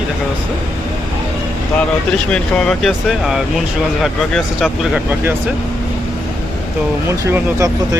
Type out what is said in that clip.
দেখা যাচ্ছে। তার 30 মিনিট সময় বাকি আছে। আর মুন্সিগঞ্জ ঘাট বাকি আছে, চাঁদপুরের ঘাট বাকি আছে। তো মুন্সিগঞ্জ ও চাঁদপুর থেকে।